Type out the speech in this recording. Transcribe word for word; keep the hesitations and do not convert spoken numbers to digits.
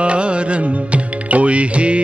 कोई ही।